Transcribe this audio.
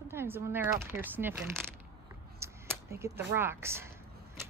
Sometimes when they're up here sniffing, they get the rocks.